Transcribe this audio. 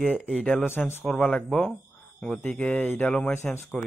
এইডালো change কৰিব লাগিব, গতিকে এইডালো মই চেঞ্জ কৰি।